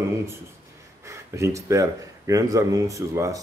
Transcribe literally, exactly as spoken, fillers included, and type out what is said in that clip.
Anúncios, a gente espera grandes anúncios lá.